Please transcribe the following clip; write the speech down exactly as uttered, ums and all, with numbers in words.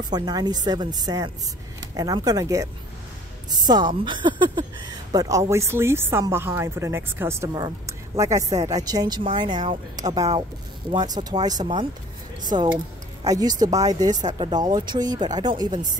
For ninety-seven cents. And I'm gonna get some, but always leave some behind for the next customer. Like I said, I change mine out about once or twice a month. So I used to buy this at the Dollar Tree, but I don't even see.